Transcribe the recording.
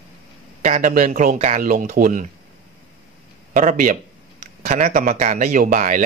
การดำเนินโครงการลงทุน ระเบียบ คณะกรรมการนโยบาย